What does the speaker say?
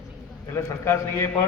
એટલે સરકારશ્રીએ પણ.